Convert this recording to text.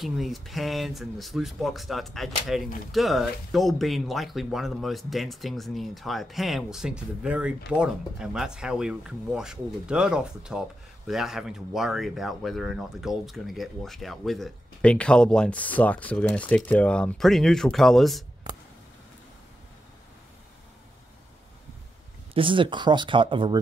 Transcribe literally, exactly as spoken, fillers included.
These pans and the sluice box starts agitating the dirt, gold being likely one of the most dense things in the entire pan will sink to the very bottom, and that's how we can wash all the dirt off the top without having to worry about whether or not the gold's gonna get washed out with it. Being colorblind sucks, so we're gonna stick to um, pretty neutral colors. This is a crosscut of a river.